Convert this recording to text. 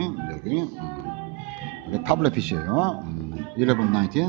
여기 타블렛 PC예요. 1119.